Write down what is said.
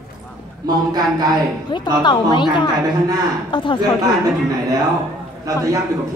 มองการไกล เฮ้ย เราต้องมองการไกลไปข้างหน้า เอาเต่า เพื่อนบ้านไปถึงไหนแล้ว เราจะย่ำอยู่กับที่